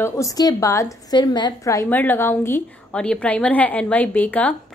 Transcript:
उसके बाद फिर मैं प्राइमर लगाऊंगी और ये प्राइमर है NY बे का।